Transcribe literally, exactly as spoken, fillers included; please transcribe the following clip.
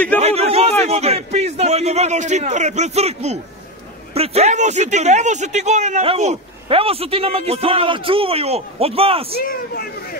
Ajde, ugasi vode! Ko je dovedao šiptare pred crkvu? Pred crkvu. Evo su ti, evo su ti gore na put! Evo su ti na magistralu! Od koga da čuvaju? Od vas!